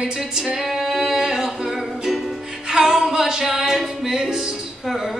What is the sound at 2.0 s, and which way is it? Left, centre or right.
Music, centre.